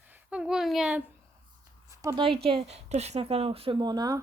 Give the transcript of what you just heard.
Ogólnie wpadajcie też na kanał Szymona.